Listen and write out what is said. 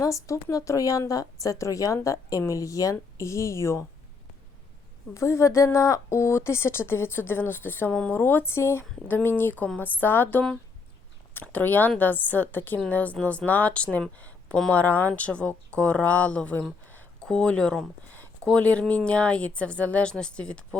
Наступна троянда – це троянда Емільєн Гійо. Виведена у 1997 році Домініком Масадом. Троянда з таким неоднозначним помаранчево-кораловим кольором. Колір міняється в залежності від